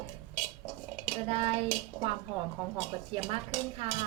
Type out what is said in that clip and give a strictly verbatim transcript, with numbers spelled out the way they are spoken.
จะได้ความหอมของหอมกระเทียมมากขึ้นค่ะ